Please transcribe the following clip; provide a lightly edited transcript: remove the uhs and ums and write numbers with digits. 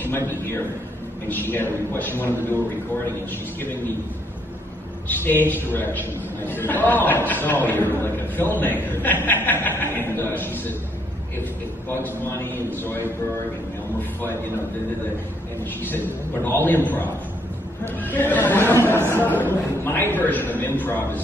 She might be here, and she had a request. She wanted to do a recording, and she's giving me stage directions. And I said, oh, so you're like a filmmaker. And she said, if Bugs Bunny and Zoidberg and Elmer Fudd, you know, da, da, da. And she said, but all improv. And my version of improv is